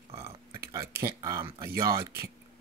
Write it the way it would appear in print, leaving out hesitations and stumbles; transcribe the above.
A yard.